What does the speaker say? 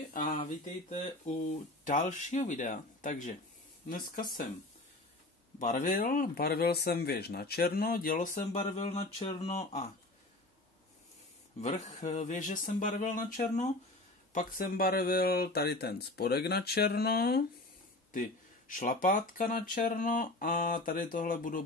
A vítejte u dalšího videa. Takže dneska jsem barvil jsem věž na černo, dělo jsem barvil na černo a vrch věže jsem barvil na černo. Pak jsem barvil tady ten spodek na černo, ty šlapátka na černo a tady tohle budu